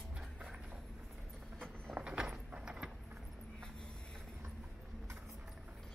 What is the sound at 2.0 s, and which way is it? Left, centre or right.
Clip-clop, centre.